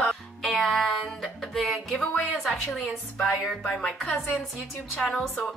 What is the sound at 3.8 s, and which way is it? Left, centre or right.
A woman's voice, centre.